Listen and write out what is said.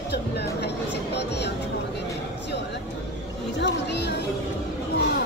盡量係要食多啲有菜嘅之外咧，其他嗰啲咧，哇！